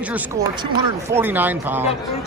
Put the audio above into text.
Score 249 pounds.